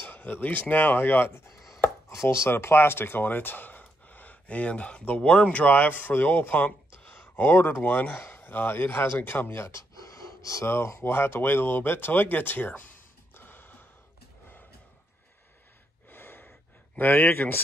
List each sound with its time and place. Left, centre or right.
0.1 s speech: left
1.5 s chopping: centre
2.0 s speech: left
9.6 s gasp: left
10.7 s speech: left
16.1 s gasp: left